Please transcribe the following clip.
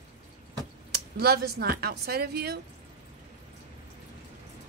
Love is not outside of you.